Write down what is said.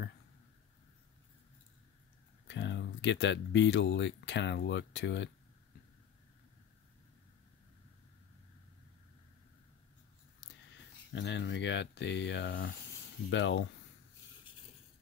Kind of get that beetle kind of look to it. And then we got the bell.